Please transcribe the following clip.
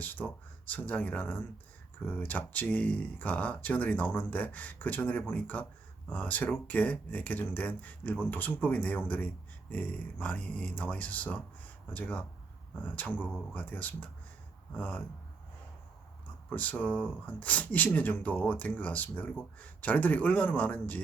에서도 선장이라는 그 잡지가 저널이 나오는데 그 저널에 보니까 새롭게 개정된 일본 도선법의 내용들이 많이 나와 있어서 제가 참고가 되었습니다. 벌써 한 20년 정도 된 것 같습니다. 그리고 자료들이 얼마나 많은지.